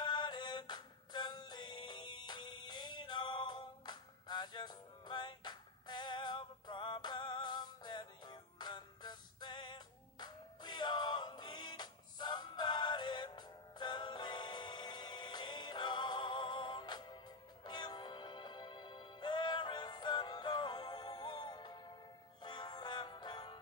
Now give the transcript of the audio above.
To lean on. I just might have a problem that you'll understand. We all need somebody to lean on. If there is a load you have to.